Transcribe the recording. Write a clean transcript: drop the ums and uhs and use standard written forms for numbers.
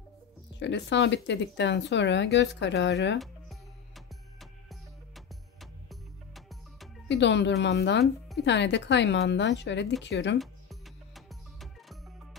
Şöyle sabitledikten sonra göz kararı bir dondurmamdan, bir tane de kaymağından şöyle dikiyorum.